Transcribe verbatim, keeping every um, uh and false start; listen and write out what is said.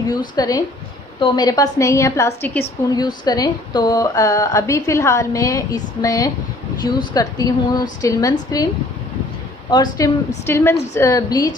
Use करें, तो मेरे पास नहीं है, प्लास्टिक की स्पून यूज़ करें। तो अभी फ़िलहाल मैं इसमें यूज़ करती हूँ स्टिलमैन्स क्रीम और स्टिलमैन्स ब्लीच।